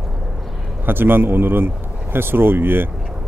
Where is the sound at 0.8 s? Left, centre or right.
Right.